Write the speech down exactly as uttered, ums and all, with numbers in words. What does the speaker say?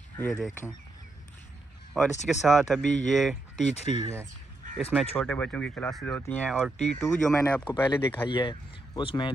ये देखें। और इसके साथ अभी ये टी थ्री है, इसमें छोटे बच्चों की क्लासेस होती हैं। और टी टू जो मैंने आपको पहले दिखाई है उसमें।